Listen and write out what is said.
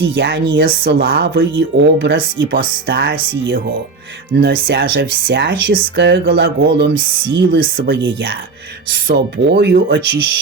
Сияние славы и образ ипостаси Его, нося же всяческая глаголом силы Своея, собою.